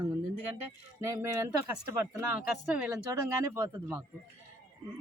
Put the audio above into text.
ఉంది. ఎందుకంటే మేము ఎంతో కష్టపడుతున్నాం. ఆ కష్టం వీళ్ళని చూడంగానే పోతుంది మాకు.